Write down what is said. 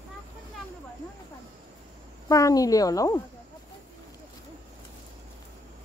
पानीले होला हौ।